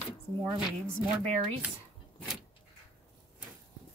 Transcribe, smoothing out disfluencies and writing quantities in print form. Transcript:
Some more leaves, more berries.